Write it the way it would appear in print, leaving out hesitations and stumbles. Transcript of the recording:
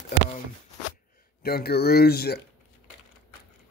Dunkaroos.